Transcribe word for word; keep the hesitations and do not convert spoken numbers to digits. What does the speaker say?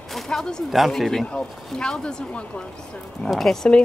Well, Cal doesn't think Down, Phoebe. Cal doesn't want gloves, so. No. Okay, somebody.